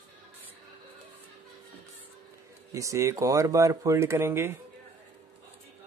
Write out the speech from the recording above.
इसे एक और बार फोल्ड करेंगे।